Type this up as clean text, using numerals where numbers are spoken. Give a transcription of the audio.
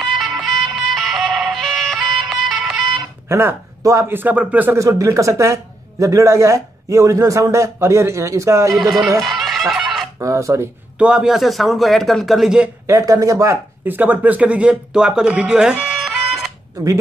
है ना। तो आप इसका पर प्रेस करके इसको डिलीट कर सकते हैं। इधर डिलीट आ गया है, ये ओरिजिनल साउंड है और ये इसका ये जो दोनों है, सॉरी। तो आप यहाँ से साउंड को ऐड कर लीजिए। ऐड करने के बाद इसका पर प्रेस कर दीजिए तो आपका जो वीडियो है, वीडियो।